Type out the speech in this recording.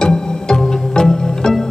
(no speech)